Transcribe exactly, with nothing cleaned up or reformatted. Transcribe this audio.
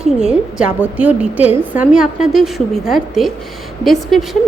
বুকিংয়ের যাবতীয় ডিটেলস আমি আপনাদের সুবিধার্থে ডেসক্রিপশন।